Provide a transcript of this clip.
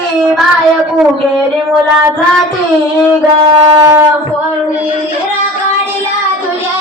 मायकू गेली मुलासाठी ग. काढीला तुझ्या.